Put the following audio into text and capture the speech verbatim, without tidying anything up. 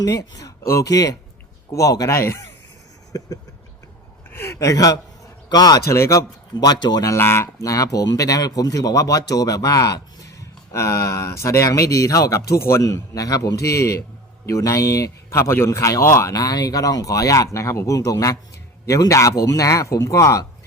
นี้ โอเค กูบอกก็ได้ นะครับ ก็เฉลยก็บอสโจนั่นละนะครับผมเป็นไงผมถึงบอกว่าบอสโจแบบว่า เอ่อแสดงไม่ดีเท่ากับทุกคนนะครับผมที่อยู่ในภาพยนตร์คายอ้อนะนี่ก็ต้องขออนุญาตนะครับ ผมพูดตรงๆนะ อย่าเพิ่งด่าผมนะฮะผมก็